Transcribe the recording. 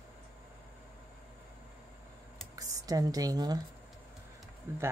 Extending